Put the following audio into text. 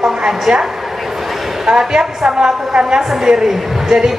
Aja, dia bisa melakukannya sendiri. Jadi.